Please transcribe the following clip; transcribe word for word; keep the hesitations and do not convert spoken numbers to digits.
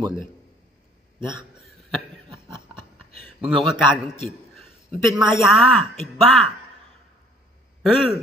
หมดเลย นะ มึงหลงอาการของจิต มันเป็นมายา ไอ้บ้า เออ